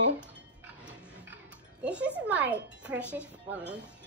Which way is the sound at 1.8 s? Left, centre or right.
Centre.